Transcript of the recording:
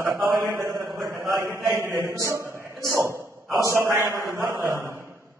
ટકાવારી એટલે તમને ખબર, ટકાવારી કેટલા એટલે 100% એટલે 100. આવો 100 અહીંયા આપણે ઉદાહરણ.